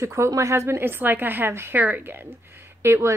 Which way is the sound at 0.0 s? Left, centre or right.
Right.